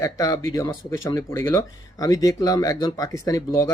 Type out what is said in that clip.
একটা ভিডিও আমার চোখের সামনে পড়ে গেল। আমি দেখলাম একজন পাকিস্তানি ব্লগার।